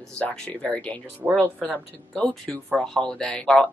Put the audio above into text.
This is actually a very dangerous world for them to go to for a holiday. While